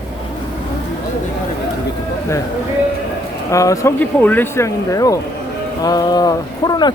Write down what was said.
네. 서귀포 올레시장인데요. 코로나.